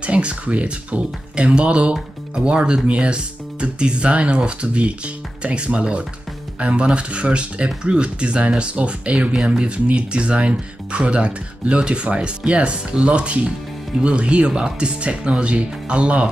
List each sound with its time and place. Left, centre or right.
0.0 s speech: right
9.4 s speech: right